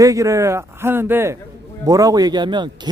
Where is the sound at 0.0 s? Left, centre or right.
Centre.